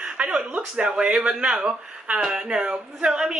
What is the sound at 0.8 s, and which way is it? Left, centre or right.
Speech, centre.